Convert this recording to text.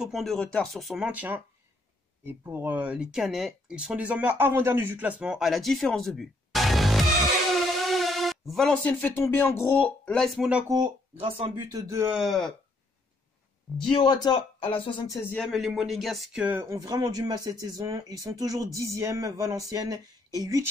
Points de retard sur son maintien. Et pour les Caennais, ils sont désormais avant-dernier du classement à la différence de but. Valenciennes fait tomber en gros l'AS Monaco grâce à un but de Diawata à la 76e. Les Monégasques ont vraiment du mal cette saison. Ils sont toujours 10e, Valenciennes, et 8e.